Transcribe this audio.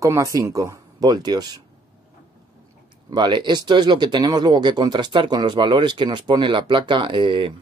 Voltios. Vale, esto es lo que tenemos luego que contrastar con los valores que nos pone la placa.